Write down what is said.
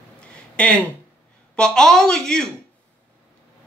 And for all of you